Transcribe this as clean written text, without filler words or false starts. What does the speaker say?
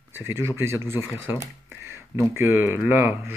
Ça fait toujours plaisir de vous offrir ça. Donc là,